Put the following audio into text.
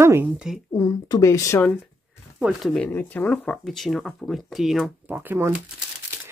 Nuovamente un Tubation. Molto bene, mettiamolo qua vicino a Pomettino Pokémon.